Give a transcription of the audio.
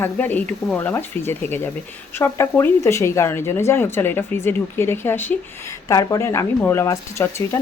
থাকবে, আর এইটুকু মোরলা মাছ ফ্রিজে থেকে যাবে। সবটা করিনি তো সেই কারণের জন্য। যাই হোক চলো এটা ফ্রিজে ঢুকিয়ে রেখে আসি। তারপরে আমি মোরলা মাছটা চচ্চড়িটা।